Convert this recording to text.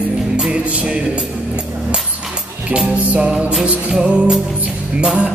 Me chills. Guess I'll just close my